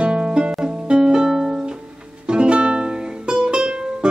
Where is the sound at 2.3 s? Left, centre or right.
Right.